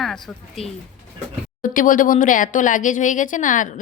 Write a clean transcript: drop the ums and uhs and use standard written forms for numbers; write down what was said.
সত্যি সত্যি বলতে বন্ধুরা এত লাগেজ হয়ে গেছে না, আর।